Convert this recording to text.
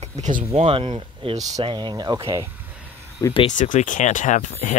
Because one is saying, okay, we basically can't have